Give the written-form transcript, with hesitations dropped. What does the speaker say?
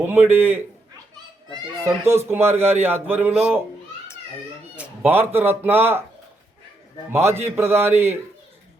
బొమ్మిడి సంతోష్ కుమార్ గారి ఆధ్వర్యంలో భారతరత్న మాజీ ప్రధాని.